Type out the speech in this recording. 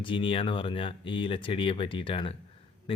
Eugenia എന്ന് പറഞ്ഞ ഈ ഇലച്ചെടിയെ പറ്റിയിട്ടാണ്.